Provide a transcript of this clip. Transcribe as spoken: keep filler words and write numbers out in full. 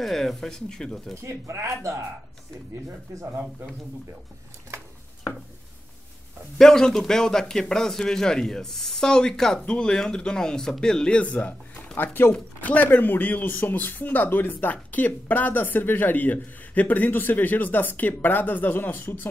É, faz sentido até. Quebrada! Cerveja artesanal Belgian Dubbel. Belgian Dubbel da Quebrada Cervejaria. Salve Cadu, Leandro e Dona Onça, beleza? Aqui é o Kleber Murilo, somos fundadores da Quebrada Cervejaria. Represento os cervejeiros das quebradas da Zona Sul de São